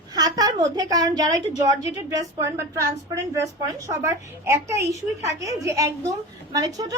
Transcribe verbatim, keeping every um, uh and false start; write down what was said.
হাতার মধ্যে, কারণ যারা একটু জর্জেটের ড্রেস পরেন বা ট্রান্সপারেন্ট ড্রেস পরেন, সবার একটা ইস্যুই থাকে যে একদম মানে ছোট।